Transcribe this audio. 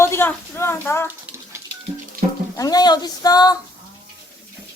어디가? 들어와, 나와. 양양이 어딨어?